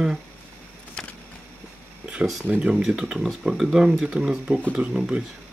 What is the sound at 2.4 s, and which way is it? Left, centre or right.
Speech, right.